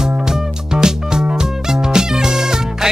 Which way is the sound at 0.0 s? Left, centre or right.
Centre.